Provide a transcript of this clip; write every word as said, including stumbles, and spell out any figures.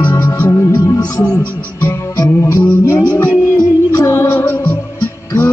灰色，无言一走。